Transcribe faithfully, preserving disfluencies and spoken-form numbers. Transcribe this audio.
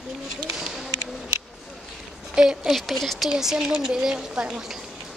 Eh, espera, estoy haciendo un video para mostrar.